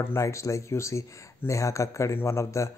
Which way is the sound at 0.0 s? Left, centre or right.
Left.